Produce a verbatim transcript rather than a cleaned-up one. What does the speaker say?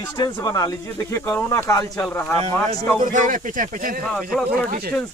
Distance बना लीजिए। देखिए कोरोना काल चल रहा है, मास्क का उपयोग, हाँ, थोड़ा थोड़ा डिस्टेंस।